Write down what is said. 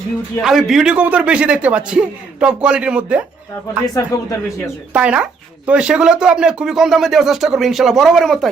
Beauty. আমি beauty কবুতর বেশি দেখতে পাচ্ছি টপ কোয়ালিটির মধ্যে। তারপর রেসার কবুতর বেশি আছে। তাই না? তো সেগুলো তো আপনি খুবই কম দামে দেওয়ার চেষ্টা করবেন ইনশাল্লাহ, বরাবরের মতোই।